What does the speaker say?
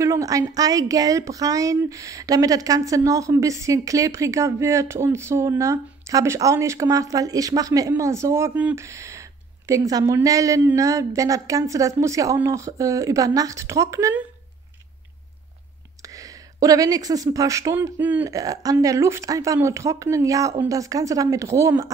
Füllung ein Eigelb rein, damit das Ganze noch ein bisschen klebriger wird und so, ne? Habe ich auch nicht gemacht, weil ich mache mir immer Sorgen wegen Salmonellen, ne? Wenn das Ganze, das muss ja auch noch über Nacht trocknen. Oder wenigstens ein paar Stunden an der Luft einfach nur trocknen, ja, und das Ganze dann mit rohem